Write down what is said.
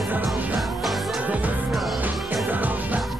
The Whistler.